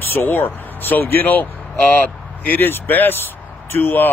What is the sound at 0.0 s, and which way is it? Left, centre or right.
Speech, left.